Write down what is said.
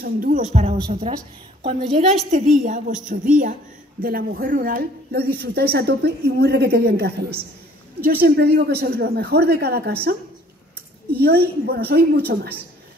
Son duros para vosotras. Cuando llega este día, vuestro día de la mujer rural, lo disfrutáis a tope y muy requete bien que hacéis. Yo siempre digo que sois lo mejor de cada casa y hoy, bueno, sois mucho más.